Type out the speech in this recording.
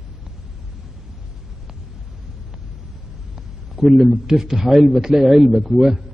كل ما بتفتح علبة تلاقي علبة جواها.